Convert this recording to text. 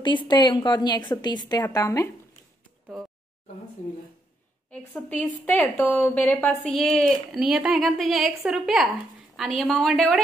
30 ते ᱚᱱᱠᱟ 130 ते ᱦᱟᱛᱟᱣ ᱢᱮ। तो कहाँ से मिला? 130 ते। तो मेरे पास ये ᱱᱤᱭᱟᱹ ᱛᱟᱦᱮᱸ ᱠᱟᱱ ᱛᱤᱧᱟᱹ 100 रुपया, ᱟᱨ ᱱᱤᱭᱟᱹ ᱢᱟ ᱚᱸᱰᱮ।